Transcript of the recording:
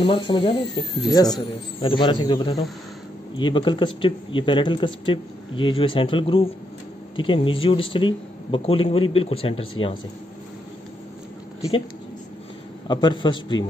Mark समझ आ रहा है इसके? जी सर। मैं दोबारा से एक बार बताता हूँ। ये buckle cusp tip, ये palatal cusp tip, ये जो है सेंट्रल ग्रूव, ठीक है, मीजियो डिस्टली, बकोलिंगुअली बिल्कुल सेंटर से यहाँ से, ठीक है, अपर फर्स्ट प्रीमोलर।